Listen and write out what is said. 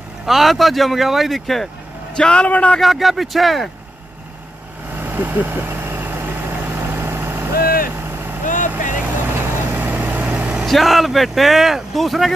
आज तो जम गया भाई, दिखे चाल बना के आगे पीछे। चल बेटे दूसरे की।